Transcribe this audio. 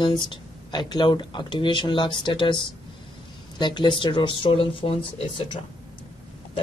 iCloud activation lock status, blacklisted or stolen phones, etc.